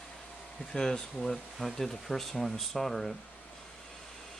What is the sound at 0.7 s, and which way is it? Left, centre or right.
Speech, centre.